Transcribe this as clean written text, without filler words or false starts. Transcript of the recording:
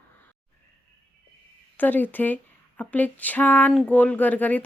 तर इथे आपले छान गोल गरगरीत.